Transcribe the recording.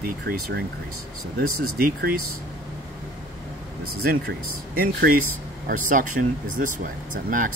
Decrease or increase. So this is decrease, this is increase. Increase, our suction is this way. It's at max.